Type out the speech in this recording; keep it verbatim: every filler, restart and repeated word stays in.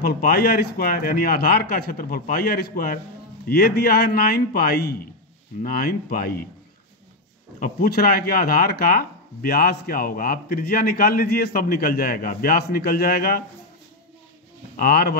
Pi are square, यानी आधार का क्षेत्रफल पाई are square. ये दिया है nine pi, nine pi. अब पूछ रहा है कि आधार का व्यास क्या होगा। आप त्रिज्या निकाल लीजिए, सब निकल जाएगा, व्यास निकल जाएगा। आर.